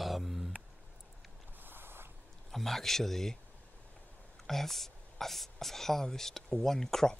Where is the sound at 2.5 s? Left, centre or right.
Centre.